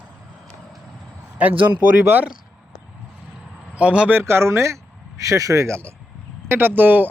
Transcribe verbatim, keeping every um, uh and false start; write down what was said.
একজন পরিবার অভাবের কারণে শেষ হয়ে গেল। এটা তো।